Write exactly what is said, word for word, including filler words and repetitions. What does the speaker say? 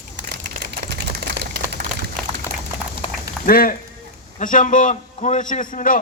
네, 다시 한번 구호 외치겠습니다.